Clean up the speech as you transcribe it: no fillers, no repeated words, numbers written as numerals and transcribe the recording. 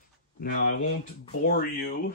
Now, I won't bore you.